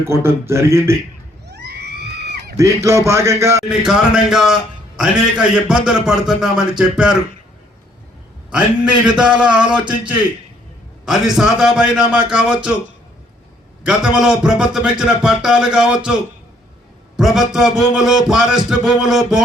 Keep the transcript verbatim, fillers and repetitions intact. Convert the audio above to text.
కోవటం జరిగింది. దీంట్లో భాగంగా దీని కారణంగా అనేక ఇబ్బందులు పడుతున్నామని చెప్పారు. అన్ని విధాలా ఆలోచించి, అది సాదా బైనామా కావచ్చు, గతంలో ప్రభుత్వం ఇచ్చిన పట్టాలు కావచ్చు, ప్రభుత్వ భూములు, ఫారెస్ట్ భూములు.